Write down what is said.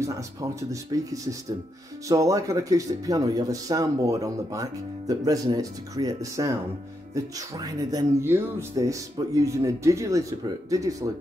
That as part of the speaker system. So like an acoustic piano, you have a soundboard on the back that resonates to create the sound. They're trying to then use this, but using a digital